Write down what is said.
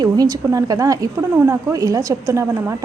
ఊహించుకున్నాను కదా, ఇప్పుడు నువ్వు నాకు ఇలా చెప్తున్నావన్నమాట.